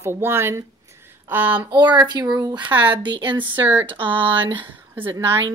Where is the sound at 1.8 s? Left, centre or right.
Right.